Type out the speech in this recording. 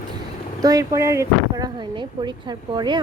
তো এরপরে আর রেকর্ড করা হয় নাই। পরীক্ষার পরে।